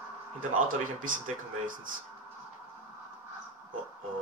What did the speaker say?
Hinterm Auto habe ich ein bisschen Deckung wenigstens. Oh oh.